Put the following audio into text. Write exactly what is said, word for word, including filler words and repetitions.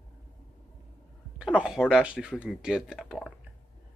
Kind of hard to actually freaking get that part.